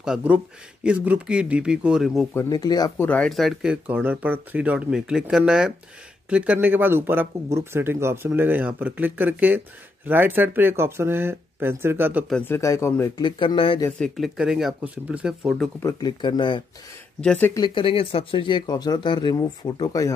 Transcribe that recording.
का ग्रुप। इस ग्रुप की डीपी को रिमूव करने के लिए आपको राइट साइड के कॉर्नर पर 3 डॉट में क्लिक करना है। क्लिक करने के बाद ऊपर आपको ग्रुप सेटिंग का ऑप्शन मिलेगा, यहाँ पर क्लिक करके राइट साइड पर एक ऑप्शन है पेंसिल का, तो पेंसिल का आइकॉन में क्लिक करना है। जैसे क्लिक करेंगे आपको सिंपल से फोटो के ऊपर क्लिक करना है। जैसे क्लिक करेंगे सबसे नीचे एक ऑप्शन आता है रिमूव फोटो का, यहाँ।